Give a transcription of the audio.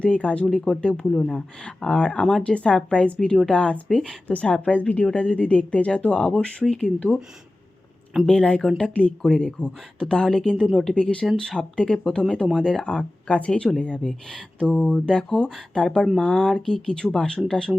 এই কাজগুলি করতে ভুলো না। আর আমার যে সারপ্রাইজ ভিডিওটা আসবে, তো সারপ্রাইজ ভিডিওটা যদি দেখতে চাও তো অবশ্যই কিন্তু বেল আইকনটা ক্লিক করে রেখো, তো তাহলে কিন্তু নোটিফিকেশান সব থেকে প্রথমে তোমাদের কাছেই চলে যাবে। তো দেখো, তারপর মা আর কি কিছু বাসন টাসন।